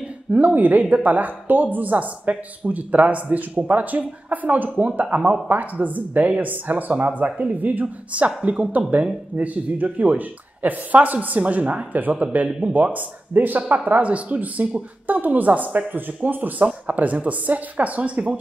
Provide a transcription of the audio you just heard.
Não irei detalhar todos os aspectos por detrás deste comparativo, afinal de contas, a maior parte das ideias relacionadas àquele vídeo se aplicam também neste vídeo aqui hoje. É fácil de se imaginar que a JBL Boombox deixa para trás a Studio 5 tanto nos aspectos de construção, apresenta certificações que vão